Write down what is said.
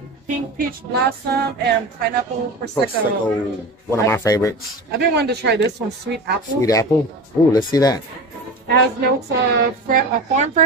Pink peach blossom and pineapple prosecco. Prosecco, one of my favorites. I've been wanting to try this one, sweet apple. Sweet apple. Ooh, let's see that. It has notes of farm fresh.